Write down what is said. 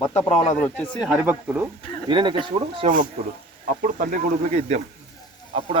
భక్త ప్రహ్లాదుడు వచ్చేసి హరిభక్తుడు, హిరణ్యకశిపుడు శివభక్తుడు. అప్పుడు తండ్రి కొడుకులకి యుద్ధం. అప్పుడు.